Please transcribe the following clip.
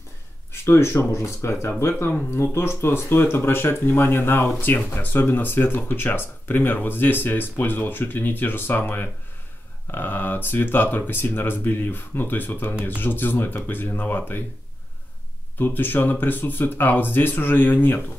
Что еще можно сказать об этом? Ну, то, что стоит обращать внимание на оттенки, особенно в светлых участках. К примеру, вот здесь я использовал чуть ли не те же самые цвета, только сильно разбелив. Ну, то есть вот они с желтизной такой зеленоватой. Тут еще она присутствует. А вот здесь уже ее нету.